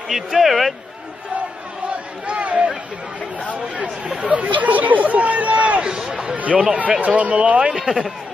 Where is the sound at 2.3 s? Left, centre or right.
Right.